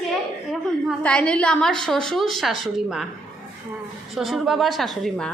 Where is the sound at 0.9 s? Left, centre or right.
Centre.